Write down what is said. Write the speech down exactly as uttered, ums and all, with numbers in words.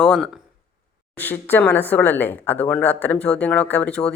എന്ന്. ദുഷിച്ച മനസ്സുകളല്ലേ, അതുകൊണ്ട് അത്തരം ചോദ്യങ്ങളൊക്കെ അവർ ചോദിക്കും.